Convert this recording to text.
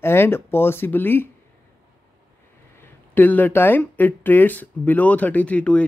and possibly till the time it trades below 33,280.